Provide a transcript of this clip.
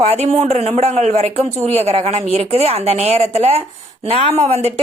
13 நிமிடங்கள் வரைக்கும் சூரிய கிரகணம் இருக்குது. அந்த நேரத்தில் நாம் வந்துட்டு